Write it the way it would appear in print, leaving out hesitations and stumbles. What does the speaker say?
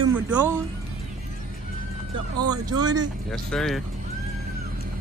Him a dollar? The join it? Yes, sir.